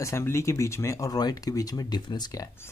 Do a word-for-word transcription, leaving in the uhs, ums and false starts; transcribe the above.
Assembly के बीच में और राइट के बीच में डिफरेंस क्या है।